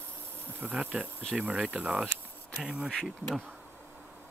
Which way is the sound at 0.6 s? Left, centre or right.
Centre.